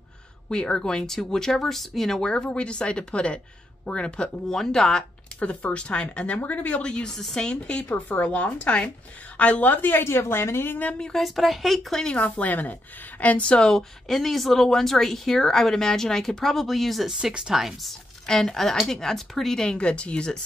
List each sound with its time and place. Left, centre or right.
0.5 s speech: centre
4.6 s speech: centre
5.4 s speech: left
7.9 s a woman's voice: left
11.0 s speech: centre
11.2 s speech: centre
12.2 s speech: left
13.5 s speech: centre
14.0 s speech: centre
17.1 s speech: centre
18.2 s speech: centre